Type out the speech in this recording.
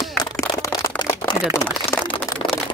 এটা তোমার।